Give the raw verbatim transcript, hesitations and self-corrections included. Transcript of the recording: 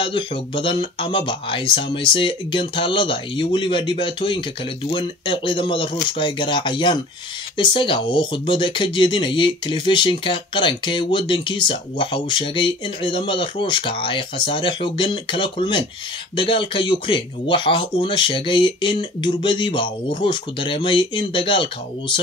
U xoog badan amaba ay saamaysay gantaalada iyo weliba dhibaatooyinka kala duwan ee ciidamada Ruushka ay garaacayaan. Isaga oo khudbada ka jeedinayay telefishinka qaranka ee wadankiisa, waxa uu sheegay in ciidamada Ruushka ay khasaare xoogan kala kulmeen dagaalka Ukraine. Waxa uuna sheegay in durbadiiba uu Ruushku dareemay in dagaalka uusan.